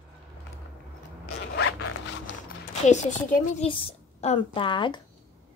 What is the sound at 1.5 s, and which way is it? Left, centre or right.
Zipper, left.